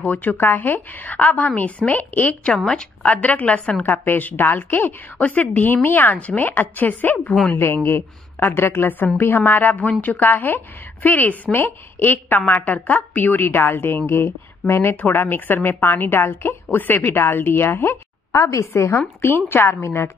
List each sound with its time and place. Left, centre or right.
0.0 s a woman's voice: left
2.4 s a woman's voice: left
3.9 s a woman's voice: left
7.5 s a woman's voice: left
11.5 s a woman's voice: left
18.3 s a woman's voice: left
19.5 s a woman's voice: left